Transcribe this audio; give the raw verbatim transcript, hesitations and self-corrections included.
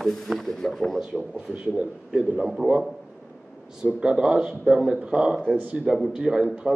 Technique et de la formation professionnelle et de l'emploi. Ce cadrage permettra ainsi d'aboutir à une transition.